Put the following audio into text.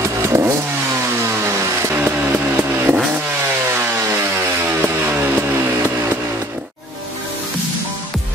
(no speech)